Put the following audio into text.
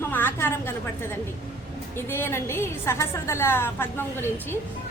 ఆకారం కనపడుతుందండి. ఇదేనండి సహస్రదళ పద్మం గురించి.